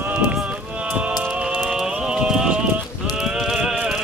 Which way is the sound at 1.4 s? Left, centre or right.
Centre.